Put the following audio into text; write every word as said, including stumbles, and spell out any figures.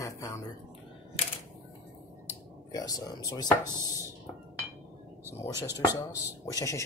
Half pounder. Got some soy sauce, some Worcester sauce, Worcestershire.